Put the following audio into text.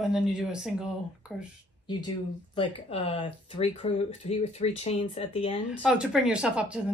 And then you do a single crochet. You do like three chains at the end. Oh, to bring yourself up to the